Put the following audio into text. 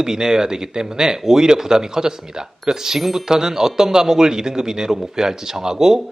이내여야 되기 때문에 오히려 부담이 커졌습니다. 그래서 지금부터는 어떤 과목을 2등급 이내로 목표할지 정하고